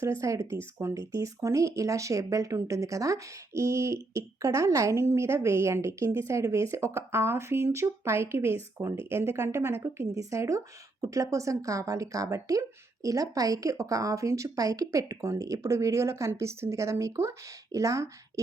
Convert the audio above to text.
Side తీసుకోండి. తీసుకొని ఇలా షేప్ బెల్ట్ ఉంటుంది కదా, ఇక్కడ లైనింగ్ మీద వేయండి. కింది సైడ్ వేసి ఒక హాఫ్ ఇంచు పైకి వేసుకోండి. ఎందుకంటే మనకు కింది సైడు కుట్ల కోసం కావాలి కాబట్టి ఇలా పైకి ఒక హాఫ్ ఇంచు పైకి పెట్టుకోండి. ఇప్పుడు వీడియోలో కనిపిస్తుంది కదా మీకు, ఇలా.